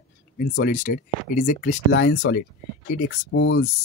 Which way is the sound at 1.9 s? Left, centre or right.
Left.